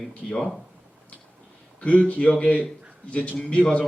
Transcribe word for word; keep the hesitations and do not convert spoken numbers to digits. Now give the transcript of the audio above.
기억, 그 기억의 이제 준비 과정.